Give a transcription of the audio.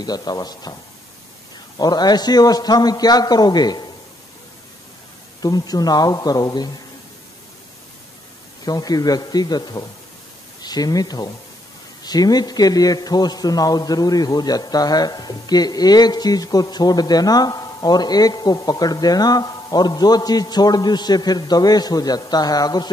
व्यक्तिगत अवस्था। और ऐसी अवस्था में क्या करोगे? तुम चुनाव करोगे, क्योंकि व्यक्तिगत हो, सीमित हो। सीमित के लिए ठोस चुनाव जरूरी हो जाता है कि एक चीज को छोड़ देना और एक को पकड़ देना, और जो चीज छोड़ दी उससे फिर द्वेष हो जाता है। अगर।